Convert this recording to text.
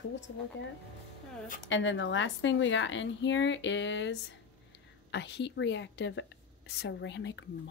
Cool to look at. And then the last thing we got in here is a heat reactive ceramic.